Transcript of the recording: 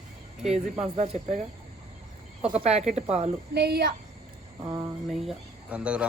KG పంచదార చెప్పాగా. ఒక ప్యాకెట్ పాలు. నెయ్యి. నెయ్యి. 100 గ్రాములు.